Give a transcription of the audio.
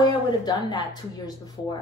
Way I would have done that 2 years before.